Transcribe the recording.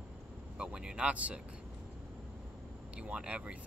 But when you're not sick, you want everything.